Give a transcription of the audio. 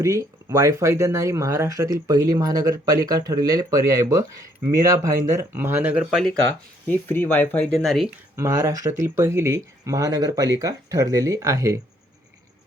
Free wifi देणारी महाराष्ट्रातील पहिली महानगरपालिका ठरलेले पर्याय ब, मीरा भाईंदर महानगरपालिका ही फ्री वायफाय देणारी महाराष्ट्रातील पहिली महानगरपालिका ठरलेली आहे.